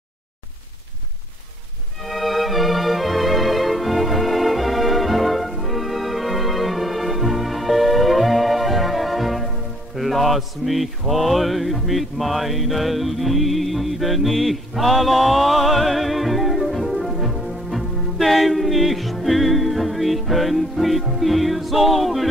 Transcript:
Lass mich heut mit meiner Liebe nicht allein, denn ich spür, ich könnt mit dir so glücklich.